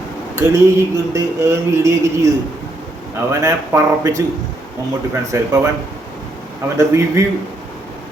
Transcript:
കളിയാക്കിക്കൊണ്ട് അവൻ വീഡിയോ ഒക്കെ ചെയ്തു. അവനെ പറപ്പിച്ചു മമ്മൂട്ടി ഫാൻസുകാർ. ഇപ്പം അവന്റെ റിവ്യൂ.